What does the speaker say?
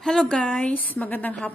Hello guys! Magandang hapon.